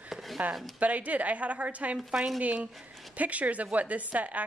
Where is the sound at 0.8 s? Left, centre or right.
Right.